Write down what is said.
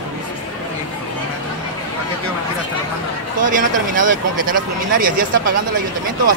Todavía no ha terminado de concretar las luminarias. ¿Ya está pagando el ayuntamiento?